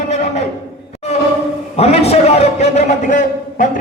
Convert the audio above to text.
ఉన్నాయి. అమిత్ షా గారు కేంద్ర మంత్రి.